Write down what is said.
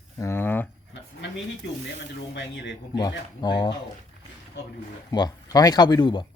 อ๋อ มันมีที่จุ่มเนี่ยมันจะลงไปอย่างนี้เลยผมเห็นแล้วผมเคยเข้าไปดูเลย บ่เขาให้เข้าไปดูบ่